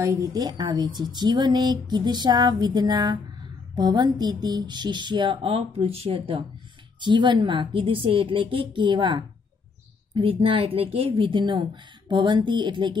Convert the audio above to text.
કઈ રીતે આવે છે? જીવને કીદૃશા વિઘ્ના ભવંતીતિ શિષ્ય અપૃચ્છત. જીવનમાં, કીદૃશે એટલે કે કેવા, વિઘ્ના એટલે કે વિઘ્નો, ભવંતી એટલે કે